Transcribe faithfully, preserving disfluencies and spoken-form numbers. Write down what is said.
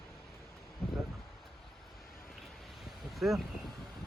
Отак. Оце.